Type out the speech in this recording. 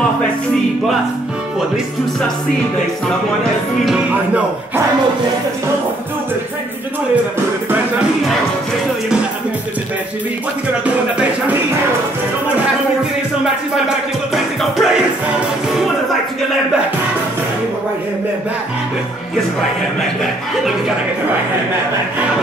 Off at sea, but for this to succeed, there's someone else we need. I know. Hermogenes, you know what to do with it. To do it. Eventually, what's he gonna do on the bench? I mean, no one has more resilience, no matches my practical, practical brilliance. You want to fight to get land back? I need my right hand man back. Get your right hand man back. You know you gotta get your right hand man back.